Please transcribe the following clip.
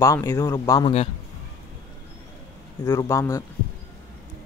Bomb, இது ஒரு பாம்புங்க, இது ஒரு பாம்பு.